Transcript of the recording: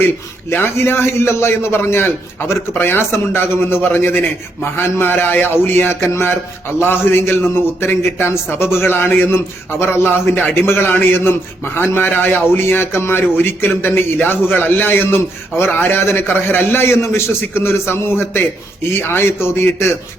ലാ ഇലാഹ ഇല്ലല്ലാ എന്ന് പറഞ്ഞാൽ അവർക്ക് പ്രയാസമുണ്ടാകുമെന്ന് പറഞ്ഞതിന് മഹാന്മാരായ ഔലിയാക്കന്മാർ അള്ളാഹുവിങ്കിൽ നിന്ന് ഉത്തരം കിട്ടാൻ സബബുകളാണ് എന്നും അവർ അള്ളാഹുവിന്റെ അടിമകളാണ് എന്നും മഹാന്മാരായ ഔലിയാക്കന്മാർ ഒരിക്കലും തന്നെ ഇലാഹുകളല്ല എന്നും അവർ ആരാധനക്കർഹരല്ല എന്നും വിശ്വസിക്കുന്ന ഒരു സമൂഹത്തെ ഈ ആയത്തോതിയിട്ട്